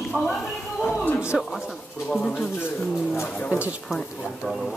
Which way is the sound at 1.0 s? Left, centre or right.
Left.